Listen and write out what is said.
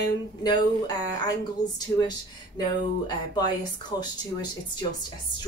No angles to it, no bias cut to it. It's just a